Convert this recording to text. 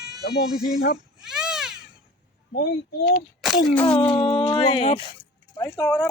เดี๋ยวมองอีกทีครับ มองปุ๊บปุ้ง โอ้ย ร่วงครับ ไปต่อครับ